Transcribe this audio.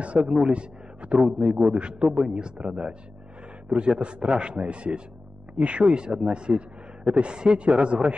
Согнулись в трудные годы, чтобы не страдать. Друзья, это страшная сеть. Еще есть одна сеть. Это сети развращения.